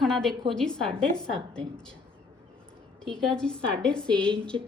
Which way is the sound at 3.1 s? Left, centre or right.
Centre.